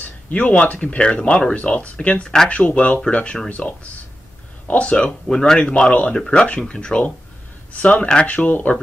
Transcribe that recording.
You will want to compare the model results against actual well production results. Also, when running the model under production control, some actual or